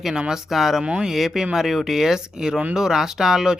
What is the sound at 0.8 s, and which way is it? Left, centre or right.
Speech, right.